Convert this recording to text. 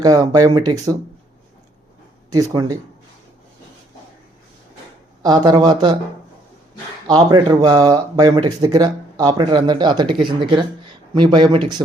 Biometrics తీసుకోండి. ఆ తర్వాత ఆపరేటర్ బయోమెట్రిక్స్ దగ్గర, ఆపరేటర్ అథెంటికేషన్ దగ్గర మీ బయోమెట్రిక్స్.